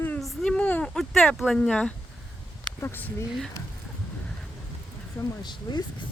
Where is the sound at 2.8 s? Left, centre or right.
Left.